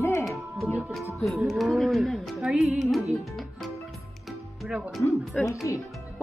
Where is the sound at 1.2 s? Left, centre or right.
Centre.